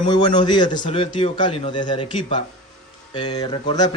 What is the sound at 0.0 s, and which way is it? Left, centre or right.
Speech, centre.